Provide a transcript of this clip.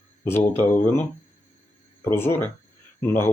Золотаве вино, прозоре, на.